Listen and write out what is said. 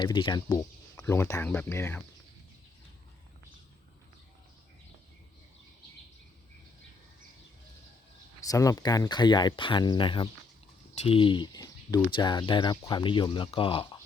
วิธีการปลูกลงกระถางแบบนี้นะครับ สำหรับการขยายพันธุ์นะครับ ที่ดูจะได้รับความนิยมแล้วก็